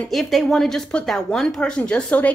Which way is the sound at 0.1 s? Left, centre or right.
Centre.